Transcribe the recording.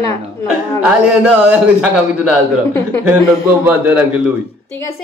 No, Alio no, ho già capito un altro. Non può mangiare anche lui. Thik ase.